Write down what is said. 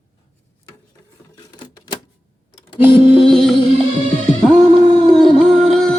আমার।